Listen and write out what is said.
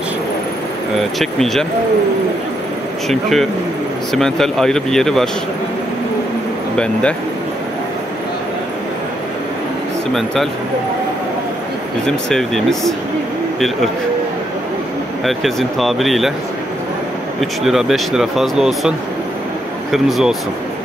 Çekmeyeceğim. Çünkü simental ayrı bir yeri var bende. Simental bizim sevdiğimiz bir ırk. Herkesin tabiriyle 3 lira 5 lira fazla olsun, kırmızı olsun.